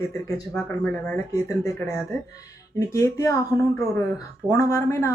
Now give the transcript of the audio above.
ஏற்றிருக்கேன். செவ்வாய்க்கிழமையில விளக்கு ஏற்றுனதே கிடையாது. இன்றைக்கி ஏற்றியே ஆகணுன்ற ஒரு போன வாரமே நான்.